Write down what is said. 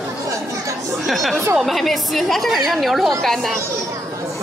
不是，我们还没吃，它就很像牛肉干呐。